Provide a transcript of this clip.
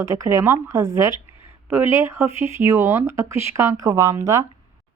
Kremam hazır. Böyle hafif yoğun, akışkan kıvamda.